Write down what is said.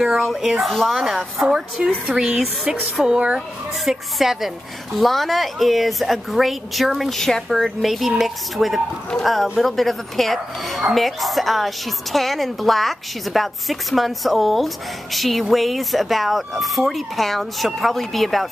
Girl is Lana, 423-6467. Lana is a great German Shepherd, maybe mixed with a little bit of a pit mix. She's tan and black. She's about 6 months old. She weighs about 40 pounds. She'll probably be about